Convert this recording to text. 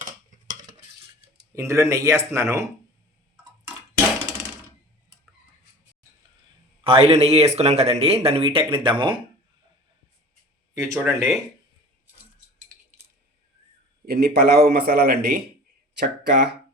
ఇందులో నెయ్యి వేస్తున్నాను. ఆయిల్ నెయ్యి వేసుకున్నాం కదండి, దాన్ని వీటెక్కనిద్దాము. ఇవి చూడండి ఎన్ని పలావ్ మసాలాలండి. చెక్క,